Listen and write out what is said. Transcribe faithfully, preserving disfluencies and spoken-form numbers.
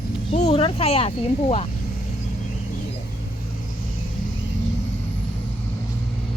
อู้รถใครอ่ะ สีชมพูอ่ะ